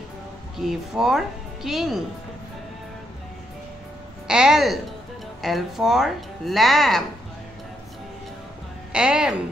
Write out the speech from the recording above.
K for king. L, L for lamb. M.